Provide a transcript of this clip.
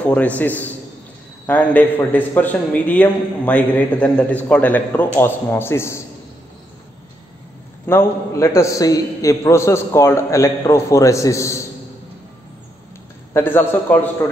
Electrophoresis. And if dispersion medium migrate, then that is called electroosmosis. Now let us see a process called electrophoresis. That is also called, students,